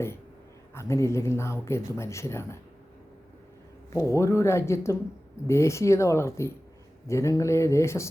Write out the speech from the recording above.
അങ്ങനെയില്ലെങ്കിൽ നാമൊക്കെ എന്ത് മനുഷ്യരാണ്? അപ്പോൾ ഓരോ രാജ്യത്തും ദേശീയത വളർത്തി ജനങ്ങളെ.